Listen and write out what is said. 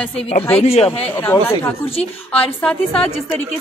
से विधायक जो है रामलाल ठाकुर जी, और साथ ही साथ जिस तरीके।